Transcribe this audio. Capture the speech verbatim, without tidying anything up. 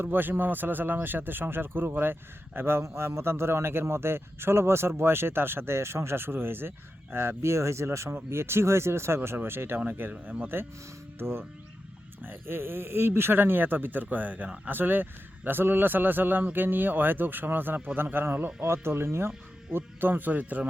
বয়সী মোহাম্মদ সাল্লাহ সাল্লামের সাথে সংসার শুরু করে এবং মতান্তরে অনেকের মতে ষোলো বছর বয়সে তার সাথে সংসার শুরু হয়েছে। বিয়ে হয়েছিল, বিয়ে ঠিক হয়েছিল ছয় বছর বয়সে, এটা অনেকের মতে। তো এই বিষয়টা নিয়ে এত বিতর্ক হয় কেন? আসলে রাসূলুল্লাহ সাল্লাহ সাল্লামকে নিয়ে অহেতুক সমালোচনার প্রধান কারণ হলো অতুলনীয় উত্তম চরিত্রের।